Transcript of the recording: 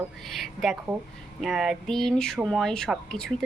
দেখো, দিন সময় সব কিছুই তো।